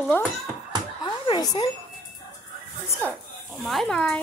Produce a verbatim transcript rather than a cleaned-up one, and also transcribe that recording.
Hello? Hi, Grayson. What's up? Oh, my, my.